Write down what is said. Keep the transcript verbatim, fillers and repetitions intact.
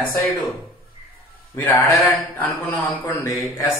S I two మీరు ఆడారు అనుకున్నాం అనుకోండి, ఎస్.